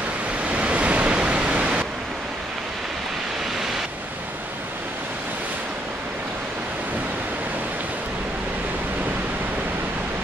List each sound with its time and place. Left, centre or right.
0.5 s waves: right